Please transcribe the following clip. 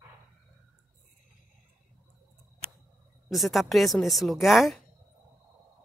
Você tá preso nesse lugar?